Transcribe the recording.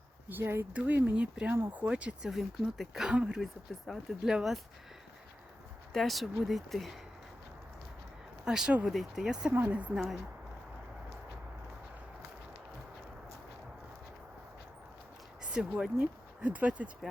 Я йду, і мені прямо хочеться вімкнути камеру і записати для вас те, що буде йти. А що буде йти, я сама не знаю. Сьогодні 25.